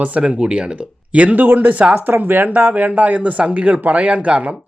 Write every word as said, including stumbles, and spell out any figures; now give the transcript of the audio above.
അവസരം കൂടിയാണിത്. എന്തുകൊണ്ട് ശാസ്ത്രം വേണ്ട വേണ്ട എന്ന് സംഘികൾ പറയാൻ കാരണം?